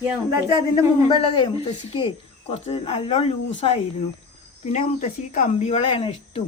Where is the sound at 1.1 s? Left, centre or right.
Centre.